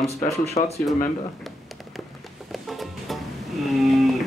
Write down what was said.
Special shots you remember?